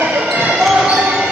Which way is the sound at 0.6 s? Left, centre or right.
Centre.